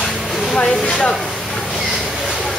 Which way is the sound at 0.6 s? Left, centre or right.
Centre.